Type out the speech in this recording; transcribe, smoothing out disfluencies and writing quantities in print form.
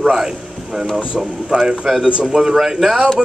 Ride. I know some probably offended some women right now, but.